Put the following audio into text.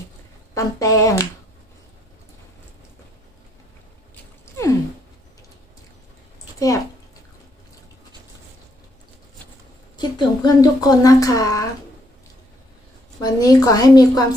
ตำแตง แซ่บ คิดถึงเพื่อนทุกคนนะคะ วันนี้ขอให้มีความ